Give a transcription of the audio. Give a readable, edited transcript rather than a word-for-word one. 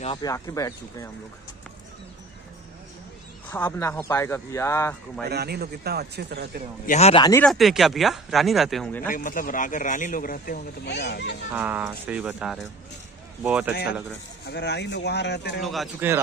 यहाँ पे आके बैठ चुके हैं हम लोग। अब ना हो पाएगा भैया घुमाई। रानी लोग इतना अच्छे से रहते रहोगे। यहाँ रानी रहते हैं क्या भैया? रानी रहते होंगे ना? मतलब अगर रानी लोग रहते होंगे तो मजा आ गया। हाँ सही बता रहे हो, बहुत अच्छा लग रहा है। अगर रानी लोग वहाँ रहते रहे। लोग आ चुके हैं।